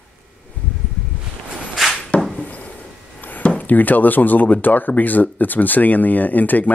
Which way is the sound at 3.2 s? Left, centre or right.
Left.